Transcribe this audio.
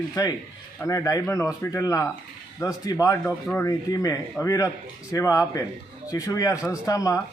થઈ અને ડાયમંડ હોસ્પિટલના 10થી 12 ડૉક્ટરોની ટીમે અવિરત સેવા આપેલ. શિશુવિહાર સંસ્થામાં.